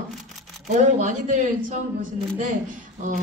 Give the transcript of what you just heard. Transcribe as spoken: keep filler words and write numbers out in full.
오, 많이들 처음 보시는데 어,